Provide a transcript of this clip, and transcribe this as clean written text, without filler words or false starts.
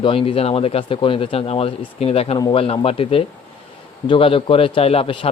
Drawing design আমাদের কাছ থেকে করে নিতে চান, আমাদের স্ক্রিনে দেখানো মোবাইল নাম্বারটিতে যোগাযোগ করে চাইলে আপনি।